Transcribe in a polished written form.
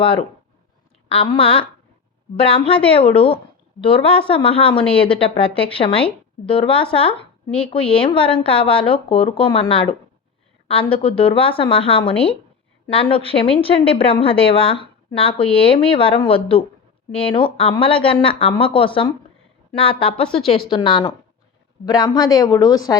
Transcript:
వారు. అమ్మ బ్రహ్మదేవుడు దుర్వాస మహాముని ఎదుట ప్రత్యక్షమై, దుర్వాస, నీకు ఏం వరం కావాలో కోరుకోమన్నాడు. అందుకు దుర్వాస మహాముని, నన్ను క్షమించండి బ్రహ్మదేవా, నాకు ఏమీ వరం వద్దు. నేను అమ్మలగన్న అమ్మ కోసం నా తపస్సు చేస్తున్నాను. బ్రహ్మదేవుడు.